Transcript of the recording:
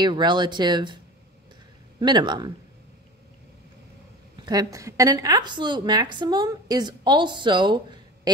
Relative minimum. Okay, and an absolute maximum is also